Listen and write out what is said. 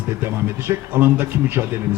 De devam edecek. Alandaki mücadelemiz.